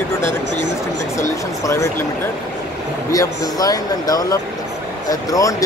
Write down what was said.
Director, Unistim Tech Solutions Private Limited. We have designed and developed a drone.